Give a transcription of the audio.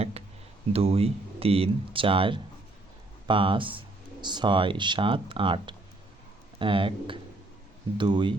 1 2 3 4 5 6 7 8, 1 2।